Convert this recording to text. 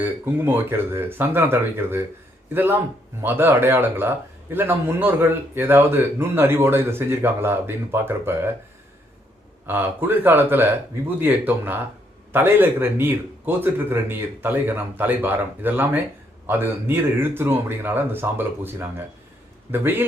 குங்குமம் வைக்கிறது, சந்தனம் தடவிக்கிறது, இதெல்லாம் மத அடையாளங்களா இல்லை நம் முன்னோர்கள் ஏதாவது நுண் அறிவோட இதை செஞ்சிருக்காங்களா அப்படின்னு பார்க்குறப்ப, குளிர்காலத்தில் விபூதியை இட்டோம்னா தலையில இருக்கிற நீர், கோத்துட்டு இருக்கிற நீர், தலைகணம், தலைபாரம் இதெல்லாமே அது நீரை இழுத்துரும் அப்படிங்கிறனால அந்த சாம்பலை பூசினாங்க. இந்த வெயில்